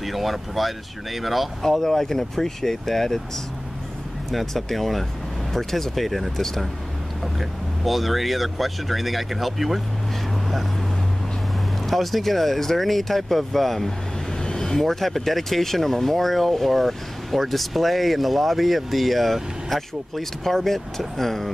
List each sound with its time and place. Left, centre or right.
0.0 s speech: centre
1.7 s speech: centre
4.3 s speech: centre
11.8 s speech: centre
14.4 s vehicle: centre
14.8 s speech: centre